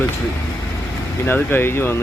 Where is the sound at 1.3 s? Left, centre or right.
Left.